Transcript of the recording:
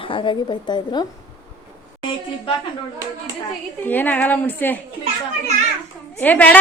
ಹಾಗಾಗಿ ಬೈತಾಯಿದ್ರು. ಏನಾಗಲ್ಲ ಮುಡ್ಸೆ. ಏ ಬೇಡ.